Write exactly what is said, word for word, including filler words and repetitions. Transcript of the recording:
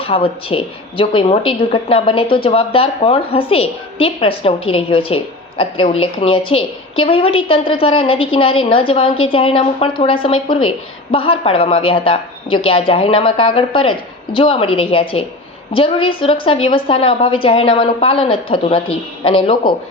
યથાવત છે. જો કોઈ મોટી દુર્ઘટના બને તો જવાબદાર કોણ હશે તે પ્રશ્ન ઉઠી રહ્યો છે. અત્રે ઉલ્લેખનીય છે કે વહીવટી તંત્ર દ્વારા નદી કિનારે ન જવા અંગે જાહેરનામું પણ થોડા સમય પૂર્વે બહાર પાડવામાં આવ્યા હતા. જો કે આ જાહેરનામા કાગળ પર જ જોવા મળી રહ્યા છે. જરૂરી સુરક્ષા વ્યવસ્થાના અભાવે જાહેરનામાનું પાલન જ થતું નથી અને લોકો.